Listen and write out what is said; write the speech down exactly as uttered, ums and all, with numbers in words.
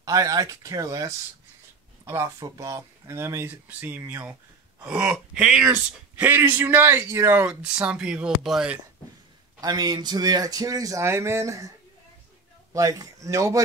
I, I could care less about football, and that may seem, you know, oh, haters, haters unite, you know, some people, but, I mean, to the activities I'm in, like, nobody.